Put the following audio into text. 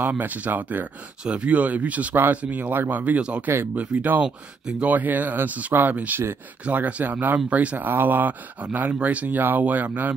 My message out there. So if you subscribe to me and like my videos, okay. But if you don't, then go ahead and unsubscribe and shit. Because like I said, I'm not embracing Allah. I'm not embracing Yahweh. I'm not.